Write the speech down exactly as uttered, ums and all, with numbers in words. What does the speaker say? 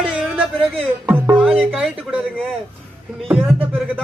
இறந்த பிறகு இந்த தாலியை கழட்ட கூடாதுங்க. நீ இறந்த பிறகு.